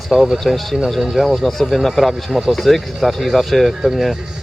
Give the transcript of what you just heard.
Podstawowe części narzędzia, można sobie naprawić motocykl, taki zawsze pewnie.